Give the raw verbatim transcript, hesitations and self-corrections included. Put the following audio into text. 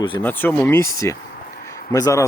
Друзі, на цьому місці ми зараз.